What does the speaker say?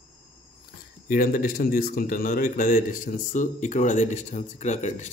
ఇక్కడ ఎంత డిస్టెన్స్ తీసుకుంటున్నారో ఇక్కడ అదే డిస్టెన్స్, ఇక్కడ కూడా అదే డిస్టెన్స్, ఇక్కడ అక్కడ డిస్టెన్స్.